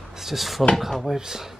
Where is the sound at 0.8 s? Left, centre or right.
Centre.